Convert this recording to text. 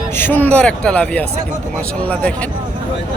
সুন্দর একটা লাভি আছে কিন্তু মাশাআল্লাহ দেখেন।